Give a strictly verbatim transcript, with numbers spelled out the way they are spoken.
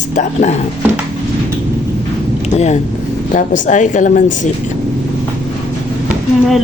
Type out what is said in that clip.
Tama na. Ayan. Tapos ay kalamansi.